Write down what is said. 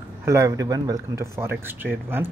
Hello everyone, welcome to Forex Trade One.